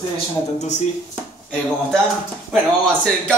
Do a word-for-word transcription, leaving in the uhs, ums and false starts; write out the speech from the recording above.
Jonathan Tusi. Eh, ¿Cómo están? Bueno, vamos a hacer el